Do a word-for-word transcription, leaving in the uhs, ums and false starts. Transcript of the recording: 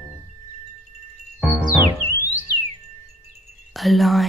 A line.